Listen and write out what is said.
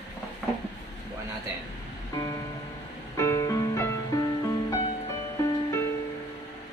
Subukan natin.